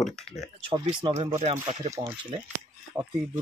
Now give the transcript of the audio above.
କରିଥିଲେ। 26 ନଭେମ୍ବରରେ ଆମ ପାଖରେ ପହଞ୍ଚିଲେ। ଅତି।